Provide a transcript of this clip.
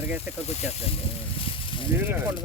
తిరిగేస్తే కరుకు వచ్చేస్తుందండి.